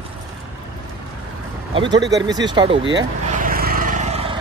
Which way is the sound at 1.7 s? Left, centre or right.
Centre.